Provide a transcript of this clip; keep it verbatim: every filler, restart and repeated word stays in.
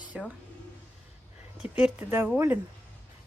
Все. Теперь ты доволен?